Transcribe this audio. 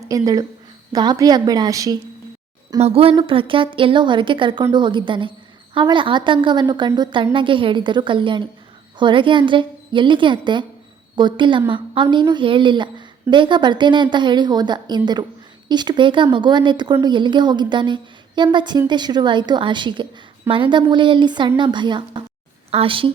ಎಂದಳು. ಗಾಬರಿ ಆಗಬೇಡ ಆಶಿ. ಮಗುವನ್ನು ಪ್ರಖ್ಯಾತ್ ಎಲ್ಲೋ ಹೊರಗೆ ಕರ್ಕೊಂಡು ಹೋಗಿದ್ದಾನೆ. ಅವಳ ಆತಂಕವನ್ನು ಕಂಡು ತಣ್ಣಗೆ ಹೇಳಿದರು ಕಲ್ಯಾಣಿ. ಹೊರಗೆ ಅಂದರೆ ಎಲ್ಲಿಗೆ ಅತ್ತೆ? ಗೊತ್ತಿಲ್ಲಮ್ಮ, ಅವನೇನೂ ಹೇಳಲಿಲ್ಲ. ಬೇಗ ಬರ್ತೇನೆ ಅಂತ ಹೇಳಿ ಹೋದ ಎಂದರು. ಇಷ್ಟು ಬೇಗ ಮಗುವನ್ನೆತ್ತುಕೊಂಡು ಎಲ್ಲಿಗೆ ಹೋಗಿದ್ದಾನೆ ಎಂಬ ಚಿಂತೆ ಶುರುವಾಯಿತು ಆಶಿಗೆ. ಮನದ ಮೂಲೆಯಲ್ಲಿ ಸಣ್ಣ ಭಯ. ಆಶಿ.